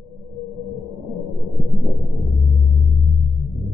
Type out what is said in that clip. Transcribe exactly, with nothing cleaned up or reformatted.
(no speech)